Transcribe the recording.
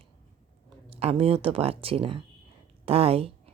আমিও তো পারছি না। তাই।